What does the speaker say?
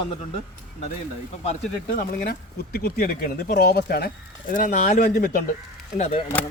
വന്നിട്ടുണ്ട്. അതേ ഉണ്ട്. ഇപ്പം പറിച്ചിട്ടിട്ട് നമ്മളിങ്ങനെ കുത്തി കുത്തി എടുക്കുകയാണ്. ഇതിപ്പോൾ റോബസ്റ്റ് ആണ്. ഇതിനെ 4-5 മിത്തുണ്ട്. അത്.